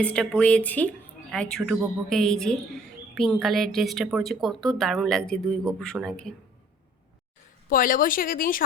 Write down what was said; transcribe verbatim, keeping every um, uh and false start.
ড্রেসটা পরিয়েছি, আর ছোটো গপুকে এই যে পিঙ্ক কালারের ড্রেসটা পরেছি, কত দারুণ লাগছে দুই গোপু সোনাকে। পয়লা বৈশাখের দিন।